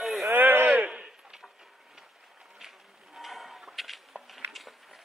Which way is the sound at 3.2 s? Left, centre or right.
Centre.